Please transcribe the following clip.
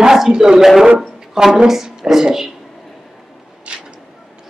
ناس يبدأوا يعملوا complex research.